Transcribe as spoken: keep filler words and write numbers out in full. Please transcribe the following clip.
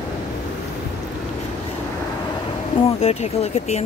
We'll go take a look at the